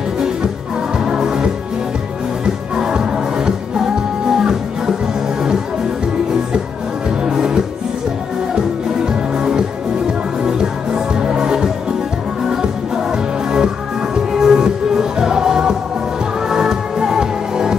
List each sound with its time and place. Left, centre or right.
0.9 s music: centre
7.2 s music: centre
9.0 s music: centre